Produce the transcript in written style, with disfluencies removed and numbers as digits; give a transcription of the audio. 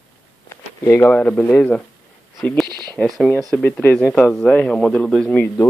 E aí galera, beleza? Seguinte, essa é minha CB300R, é o modelo 2002.